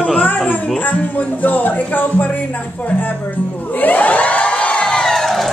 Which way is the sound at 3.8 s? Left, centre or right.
Left.